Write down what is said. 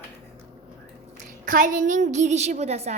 Kalenin girişi burası.